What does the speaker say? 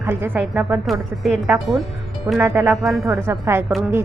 खालच्या साईडनं पण थोडंसं तेल टाकून पुन्हा त्याला पण थोडंसं फ्राय करून घ्यायचं.